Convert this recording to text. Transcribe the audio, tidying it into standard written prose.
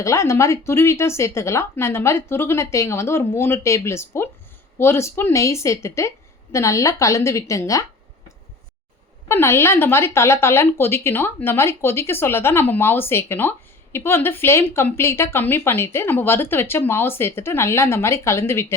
இந்த மாதிரி துருவிட்டும் சேர்த்துக்கலாம். நான் இந்த மாதிரி துருகுன தேங்காய் வந்து ஒரு 3 டேபிள் ஸ்பூன், 1 ஸ்பூன் நெய் சேர்த்துட்டு இதை நல்லா கலந்து விட்டுங்க. இப்போ நல்லா இந்த மாதிரி தலை தலைன்னு கொதிக்கணும். இந்த மாதிரி கொதிக்க சொல்ல தான் நம்ம மாவு சேர்க்கணும். இப்போ வந்து ஃப்ளேம் கம்ப்ளீட்டாக கம்மி பண்ணிவிட்டு நம்ம வறுத்து வச்ச மாவு சேர்த்துட்டு நல்லா இந்த மாதிரி கலந்து விட்டு.